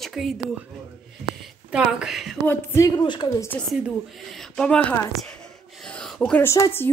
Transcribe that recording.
Иду. Так, вот за игрушками сейчас иду помогать. Украшать.